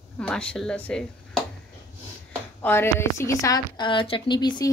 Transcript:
माशाल्लाह से। और इसी के साथ चटनी पीसी।